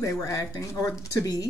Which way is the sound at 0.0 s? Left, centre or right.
Left.